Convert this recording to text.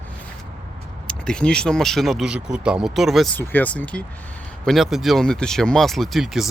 Технічно машина дуже крута. Мотор весь сухесенький. Понятне діло, не тече, масло тільки.